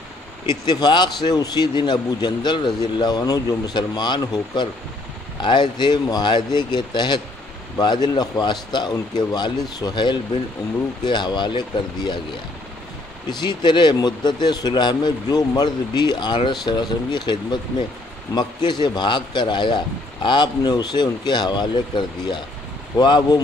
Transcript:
इत्तिफ़ाक़ से उसी दिन अबू जंदल रज़ियल्लाहु अन्हु जो मुसलमान होकर आए थे, मुआहिदे के तहत बादिल ख्वास्ता उनके वालिद सुहैल बिन उमरू के हवाले कर दिया गया। इसी तरह मुद्दत सुलह में जो मर्द भी आन सल्लल्लाहु अलैहि वसल्लम की खिदमत में मक्के से भाग कर आया, आपने उसे उनके हवाले कर दिया, ख्वाह वो।